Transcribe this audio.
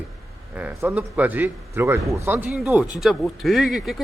예, 썬루프까지 들어가 있고 썬팅도 진짜 뭐 되게 깨끗.